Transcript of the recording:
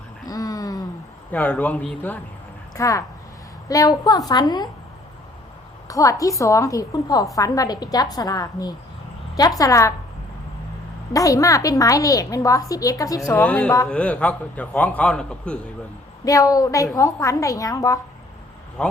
อืม เจ้าดวงดีตัวนี่ว่านะ ค่ะ แล้วความฝันทอดที่สองที่คุณพ่อฝันว่าได้ไปจับสลากนี่ จับสลากได้มาเป็นหมายเลขแม่นบ่11กับ12แม่นบ่ เออเขาเจ้าของเขาน่ะก็พื้ให้เบิ่ง เดี๋ยวได้ของขวัญได้หยังบ่ ของ